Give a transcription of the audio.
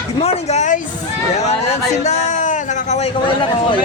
Good morning, guys! Yan sila! Nakakaway-kaway lang oh.